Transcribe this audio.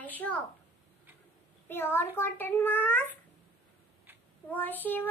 Shop. Pure cotton mask, washable.